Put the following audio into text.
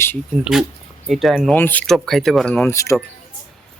কিন্তু এটা non stop খাইতে পারে, নন স্টপ।